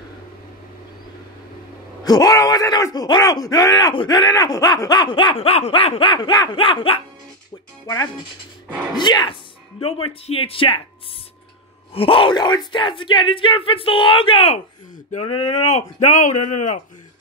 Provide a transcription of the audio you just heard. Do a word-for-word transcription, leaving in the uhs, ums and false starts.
Oh no, what's that noise? Oh no, no, no, no, no, no, no! Ah, ah, ah, ah, ah, ah, ah, ah. Wait, what happened? Yes! No more T H S! Oh no, it's Taz again! He's gonna fix the logo! No, no, no, no, no, no, no, no, no.